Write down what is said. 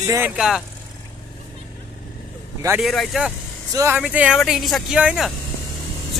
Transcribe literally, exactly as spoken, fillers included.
बहनका गाडीहरू आइछ। सो हामी चाहिँ यहाँबाट हिँडिसकियो होइन।